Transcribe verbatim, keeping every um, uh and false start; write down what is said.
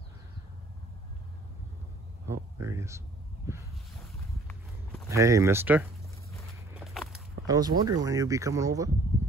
Oh, there he is. Hey, mister. I was wondering when you'd be coming over.